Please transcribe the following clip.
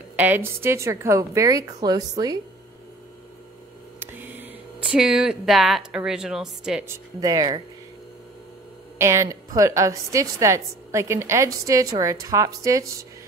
Edge stitch or go very closely to that original stitch there and put a stitch that's like an edge stitch or a top stitch.